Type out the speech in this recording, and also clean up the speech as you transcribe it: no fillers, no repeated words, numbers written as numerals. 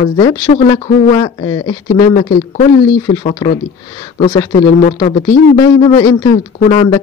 عزاب، شغلك هو اهتمامك الكلي في الفترة دي. نصيحتي للمرتبطين، بينما انت بتكون عندك.